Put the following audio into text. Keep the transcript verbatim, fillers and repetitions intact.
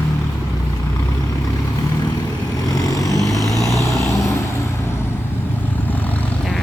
จ้า